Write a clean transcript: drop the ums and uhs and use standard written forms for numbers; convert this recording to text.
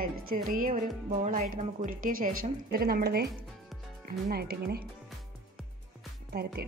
ചെറിയ ഒരു ബോളായിട്ട് നമുക്ക് ഉരുട്ടിയ ശേഷം എന്നിട്ട് നമ്മളിത് നന്നായിട്ടിങ്ങനെ പരത്തി.